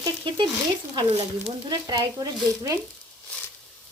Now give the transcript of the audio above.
এটা খেতে বেশ ভালো লাগে বন্ধুরা, ট্রাই করে দেখবেন।